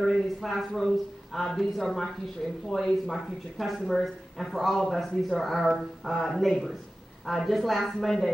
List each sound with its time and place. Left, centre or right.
0.0 s speech: centre